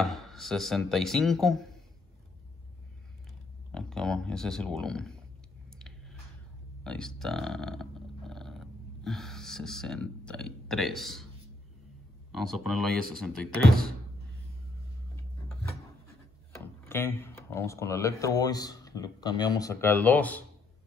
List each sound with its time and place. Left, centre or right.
0.0 s speech: centre
3.7 s speech: centre
5.7 s a sound: centre
6.8 s speech: centre
12.3 s speech: centre
15.1 s a sound: centre
16.8 s speech: centre